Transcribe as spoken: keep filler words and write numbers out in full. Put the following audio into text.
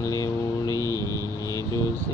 لولي.